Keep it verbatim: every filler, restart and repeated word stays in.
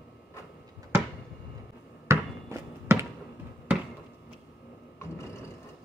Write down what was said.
(no speech)